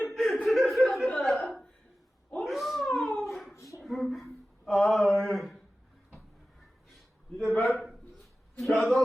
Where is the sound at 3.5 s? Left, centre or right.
Left.